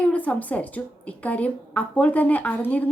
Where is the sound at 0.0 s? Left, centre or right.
Left.